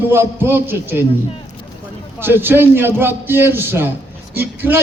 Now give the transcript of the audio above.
Była po Czeczenii. Czeczenia była pierwsza i kraj.